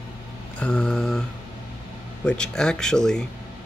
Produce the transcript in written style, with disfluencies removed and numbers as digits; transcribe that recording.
Which actually,